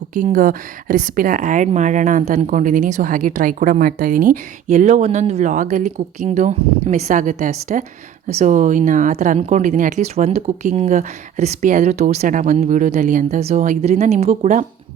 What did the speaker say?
Cooking ರೆಸಿಪಿನ add ಮಾಡೋಣ ಅಂತ ಅಂದ್ಕೊಂಡಿದ್ದೀನಿ. ಸೊ ಹಾಗೆ ಟ್ರೈ ಕೂಡ ಮಾಡ್ತಾಯಿದ್ದೀನಿ. ಎಲ್ಲೋ ಒಂದೊಂದು ವ್ಲಾಗಲ್ಲಿ ಕುಕ್ಕಿಂಗ್ದು ಮಿಸ್ ಆಗುತ್ತೆ ಅಷ್ಟೇ. ಸೊ ಇನ್ನು ಆ ಥರ ಅಂದ್ಕೊಂಡಿದ್ದೀನಿ, ಅಟ್ಲೀಸ್ಟ್ ಒಂದು ಕುಕ್ಕಿಂಗ್ ರೆಸಿಪಿ ಆದರೂ ತೋರಿಸೋಣ ಒಂದು ವೀಡಿಯೋದಲ್ಲಿ ಅಂತ. ಸೊ ಇದರಿಂದ ನಿಮಗೂ ಕೂಡ.